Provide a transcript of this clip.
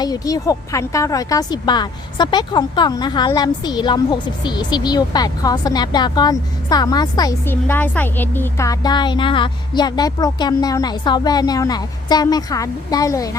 อยู่ที่ 6,990 บาท สเปคของกล่องนะคะ RAM 4 ROM 64 CPU 8 Core Snapdragon สามารถใส่ซิมได้ใส่ SD card ได้นะคะ อยากได้โปรแกรมแนวไหน ซอฟต์แวร์แนวไหน แจ้งแม่ค้าได้เลยนะ